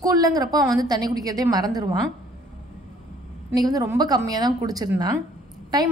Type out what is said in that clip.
ஸ்கூல்லங்கிறப்போ அவன் வந்து தண்ணி குடிக்கிறதே மறந்துடுவான். இன்றைக்கி வந்து ரொம்ப கம்மியாக தான் குடிச்சிருந்தான். டைம்.